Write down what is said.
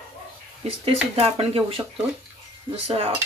पिस्तेसुद्धा आपण घेऊ शकतो, जसं.